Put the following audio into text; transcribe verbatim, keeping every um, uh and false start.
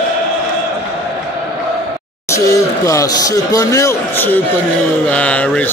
Super, Super nil, Super nil, Harris.